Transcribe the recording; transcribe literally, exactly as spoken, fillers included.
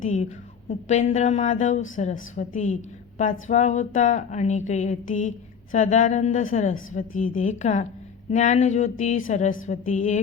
उपेंद्र माधव सरस्वती. पाचवा होता अनेक यती सदानंद सरस्वती देखा. ज्ञानज्योती सरस्वती एक.